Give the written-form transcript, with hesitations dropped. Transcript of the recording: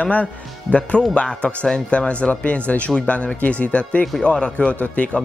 De próbáltak szerintem ezzel a pénzzel is úgy bánni, hogy készítették, hogy arra költötték,